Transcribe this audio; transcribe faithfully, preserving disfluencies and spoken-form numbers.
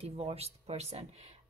Divorced person.